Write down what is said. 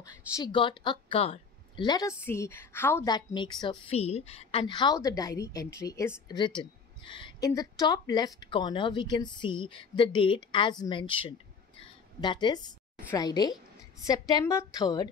She got a car. Let us see how that makes her feel and how the diary entry is written. In the top left corner, we can see the date as mentioned. That is Friday, September 3rd,